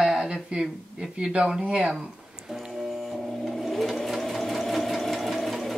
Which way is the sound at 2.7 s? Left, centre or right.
Centre.